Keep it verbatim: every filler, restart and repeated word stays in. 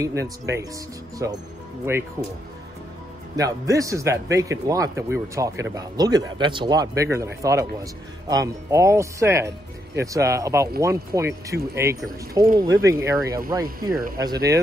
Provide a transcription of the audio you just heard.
Maintenance based. So way cool. Now, this is that vacant lot that we were talking about. Look at that. That's a lot bigger than I thought it was. Um, all said, it's uh, about one point two acres. Total living area right here as it is.